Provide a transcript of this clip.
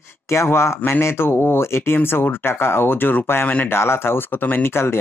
क्या हुआ, मैंने तो वो ATM से वो टका, वो जो रुपया मैंने डाला था उसको तो मैं निकाल दिया।